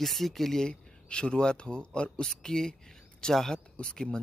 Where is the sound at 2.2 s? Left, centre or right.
Centre.